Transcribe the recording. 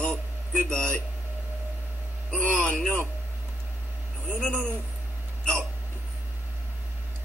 Oh, goodbye. Oh, no. No, no, no, no, no. No.